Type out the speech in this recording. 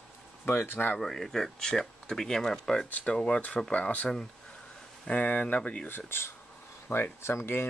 But it's not really a good chip to begin with, but it still works for browsing and other usage, like some games.